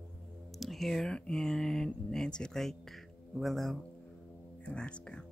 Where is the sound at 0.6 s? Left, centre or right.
Centre.